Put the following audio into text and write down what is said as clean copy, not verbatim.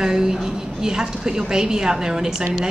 You have to put your baby out there on its own legs.